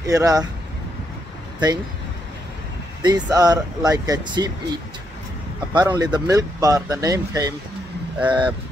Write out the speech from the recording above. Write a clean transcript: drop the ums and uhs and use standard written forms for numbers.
Era thing. These are like a cheap eat. Apparently the Milk Bar, the name came.